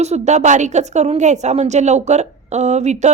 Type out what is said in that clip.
सुद्धा बारीकच करून घ्यायचा, म्हणजे लवकर वितळ.